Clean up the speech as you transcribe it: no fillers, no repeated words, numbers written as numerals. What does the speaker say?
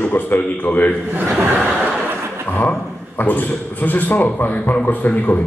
Kostelníkovi. Aha. A co se stalo panu Kostelníkovi?